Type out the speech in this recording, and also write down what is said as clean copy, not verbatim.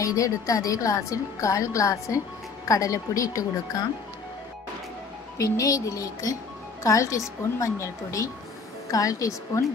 മൈദ എടുത്ത അതേ ഗ്ലാസ്സിൽ കാൽ ഗ്ലാസ് കടലപ്പൊടി ഇട്ട് കൊടുക്കാം. പിന്നെ ഇതിലേക്ക് കാൽ ടീസ്പൂൺ മഞ്ഞൾപ്പൊടി, കാൽ ടീസ്പൂൺ.